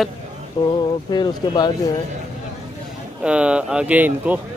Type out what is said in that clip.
तो फिर उसके बाद जो है आगे इनको।